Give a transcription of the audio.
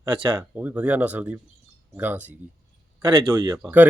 اچھا۔ اوہ وی ودھیا نسل دی گاں سیگی۔ گھرے چوئی آپاں۔ گھرے۔